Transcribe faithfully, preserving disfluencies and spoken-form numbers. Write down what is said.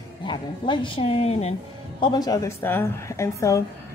They have inflation and a whole bunch of other stuff. And so